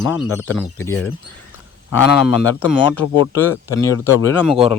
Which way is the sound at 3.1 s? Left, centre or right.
Centre.